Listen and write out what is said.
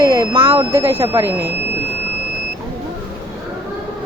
মা অর্ধেক এসে পারি নাই।